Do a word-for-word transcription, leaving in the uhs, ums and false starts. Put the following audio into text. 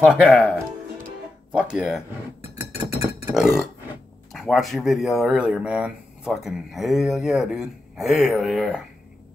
Fuck yeah. Fuck yeah. Watched your video earlier, man. Fucking hell yeah, dude. Hell yeah.